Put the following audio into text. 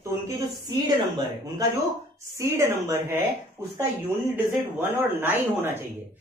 तो उनके जो सीड नंबर है, उनका जो सीड नंबर है उसका यूनिट डिजिट 1 और 9 होना चाहिए।